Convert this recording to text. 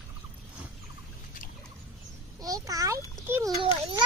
এই কি ময়লা।